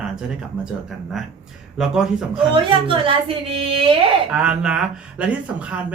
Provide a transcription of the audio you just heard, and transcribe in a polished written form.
านจะได้กลับมาเจอกันนะ แล้วก็ที่สำคัญ โอ้ยอยากเกิดราศีนี้ อ่านนะ และที่สำคัญ